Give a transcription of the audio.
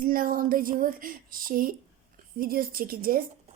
Sizinle Honda Civic videosu çekeceğiz.